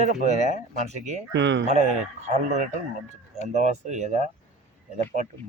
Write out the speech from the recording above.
పోయినా మనిషికి. మళ్ళీ కాళ్ళు రేటు మంచి బందోబస్తు ఏదో పాటు.